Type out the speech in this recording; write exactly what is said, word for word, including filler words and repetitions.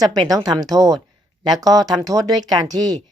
จำเป็นต้องทำโทษ แล้วก็ทำโทษด้วยการที่